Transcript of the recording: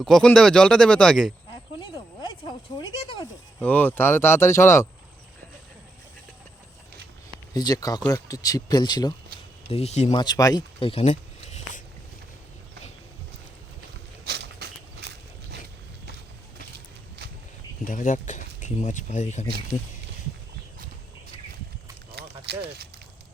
কখন দেবে জলটা? দেবে তো আগে। এখনই দেবো, এই ছড়ি দিয়ে দেবো তো। ও তাহলে তাড়াতাড়ি ছড়াও। এই যে কাকু একটা ছিপ ফেলছিল, দেখি কি মাছ পাই এখানে। দেখা যাক কি মাছ পাই এখানে, দেখি।